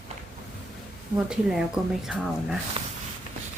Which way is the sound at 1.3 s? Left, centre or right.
Centre.